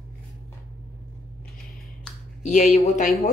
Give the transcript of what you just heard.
E aí eu vou tá enrolando.